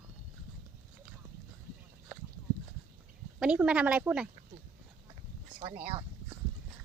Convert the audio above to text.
วันนี้คุณมาทำอะไรพูดหน่อย ช้อนแหนออก